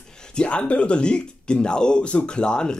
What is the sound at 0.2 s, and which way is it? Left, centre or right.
Speech, left.